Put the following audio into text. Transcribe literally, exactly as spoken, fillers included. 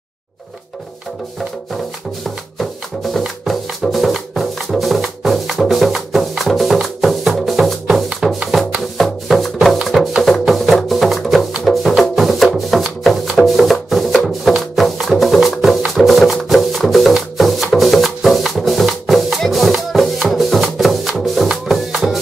(no speech)